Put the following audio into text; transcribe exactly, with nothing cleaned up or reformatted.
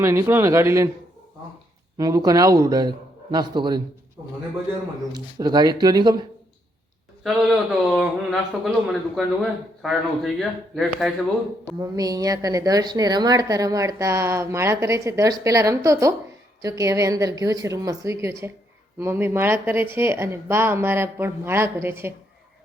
તમે નીકળો ને ગાડી લઈને, હું દુકાને આવું ડાયરેક્ટ નાસ્તો કરીને. તો મને બજારમાં જવું. તો ગાડી એક્ટિવા નહીં ખબર. ચાલો લ્યો, તો હું નાસ્તો કરી લઉં, મને દુકાન જવું હે. સાડા નવ થઈ ગયા, લેટ થાય છે બહુ. મમ્મી અહીંયા કને દર્શને રમાડતા રમાડતા માળા કરે છે. દર્શ પહેલાં રમતો હતો, જો કે હવે અંદર ગયો છે, રૂમમાં સૂઈ ગયો છે. મમ્મી માળા કરે છે અને બા અમારા પણ માળા કરે છે.